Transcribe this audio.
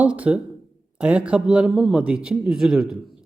6. Ayakkabılarım olmadığı için üzülürdüm.